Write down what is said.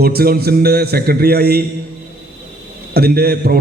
Sports കൗൺസിലിൻ്റെ സെക്രട്ടറിയായി അതിന്റെ.